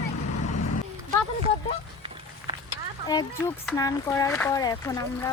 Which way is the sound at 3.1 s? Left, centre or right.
Centre.